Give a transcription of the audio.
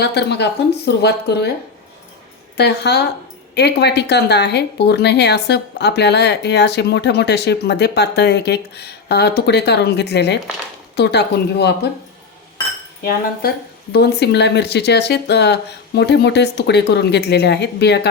तर मग आपण सुरुवात करूया. तर हा एक वाटी कांदा आहे पूर्ण. हे असं आपल्याला हे असे मोठ्या मोठ्या शेपमध्ये पातळ एक एक तुकडे करून घेतलेले आहेत, तो टाकून घेऊ आपण. यानंतर 2 सिमला मिरचीचे असे मोठे मोठेच तुकडे करून घेतलेले आहेत, बिया.